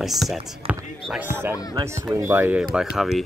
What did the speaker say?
Nice set. Nice set. Nice swing by Javi.